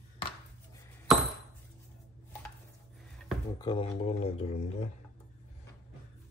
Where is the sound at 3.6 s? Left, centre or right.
Centre.